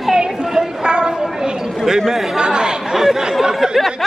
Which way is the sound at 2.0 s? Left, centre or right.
Centre.